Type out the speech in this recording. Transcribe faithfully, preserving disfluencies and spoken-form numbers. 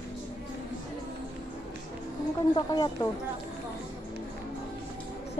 Ang ganda kaya to.